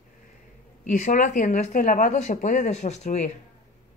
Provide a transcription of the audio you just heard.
Y solo haciendo este lavado se puede desobstruir.